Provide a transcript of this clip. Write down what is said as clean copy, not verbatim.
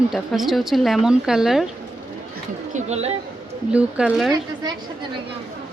ফার্স্টে হচ্ছে lemon colour, কি বলে, ব্লু কালার।